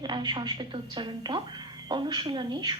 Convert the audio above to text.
সংস্কৃত উচ্চারণটা অনুশীলনী।